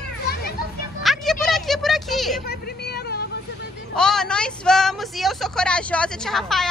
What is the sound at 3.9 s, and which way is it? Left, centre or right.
Speech, centre.